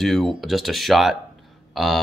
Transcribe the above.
Do just a shot.